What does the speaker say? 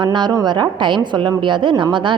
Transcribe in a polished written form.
1 ஹவரும் வரா, டைம் சொல்ல முடியாது, நம்ம தான்.